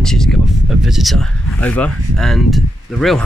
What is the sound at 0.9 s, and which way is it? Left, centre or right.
Speech, centre.